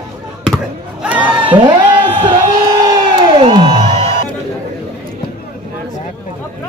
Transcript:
Yes, Ravi.